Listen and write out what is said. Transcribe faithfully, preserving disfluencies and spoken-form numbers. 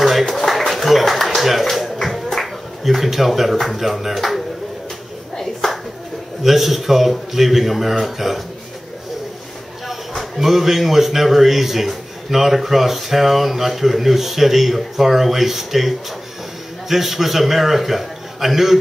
Right, cool, yeah. You can tell better from down there. Nice. This is called Leaving America. Moving was never easy, not across town, not to a new city, a faraway state. This was America, a new